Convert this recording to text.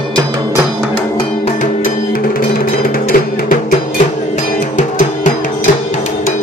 (no speech)